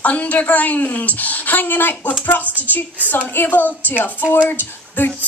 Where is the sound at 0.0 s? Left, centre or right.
Left.